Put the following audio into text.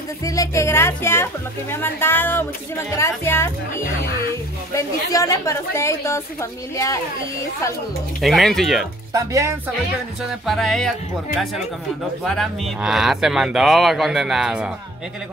Decirle que gracias por lo que me ha mandado, muchísimas gracias y bendiciones para usted y toda su familia y saludos. En Messenger. También saludos y bendiciones para ella por gracias a lo que me mandó para mí. Ah, te mandó, condenado. Es que le